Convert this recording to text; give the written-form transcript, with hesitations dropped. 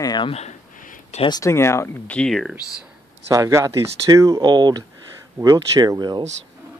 I am testing out gears. So I've got these two old wheelchair wheels.